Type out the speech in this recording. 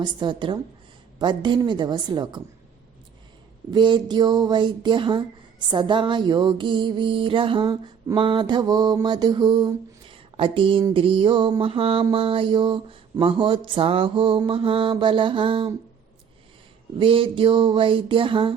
స్తోత్రం 18వ శ్లోకం. వేద్యో వైద్యః సదా యోగీ వీరః మాధవో మధుః అతీంద్రియో మహామాయో మహోత్సాహో మహాబలః. వేద్యో వైద్యః.